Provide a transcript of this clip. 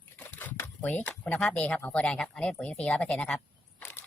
ปุ๋ยคุณภาพดีครับของเฟอร์แดนครับ อันนี้ปุ๋ยอินทรีย์100%นะครับ